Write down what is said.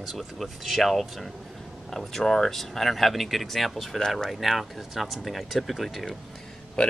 With shelves and with drawers. I don't have any good examples for that right now because it's not something I typically do. But